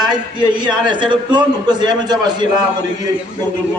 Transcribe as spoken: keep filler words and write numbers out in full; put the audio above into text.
I দিয়ে ই আর এসের তো নুকে চেয়ারম্যান সাহেব আসি লা মরি গিয়ে।